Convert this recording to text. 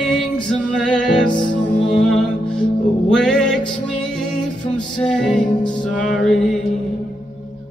Unless someone awakes me from saying sorry.